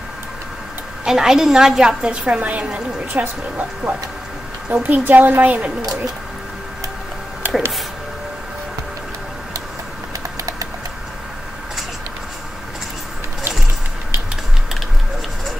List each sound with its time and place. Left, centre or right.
1.0 s a woman's voice: centre
2.2 s a woman's voice: right